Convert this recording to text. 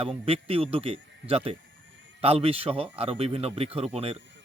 এবং ব্যক্তি উদ্যোগে যাতে তালবীজ সহ আরও বিভিন্ন বৃক্ষরোপণের।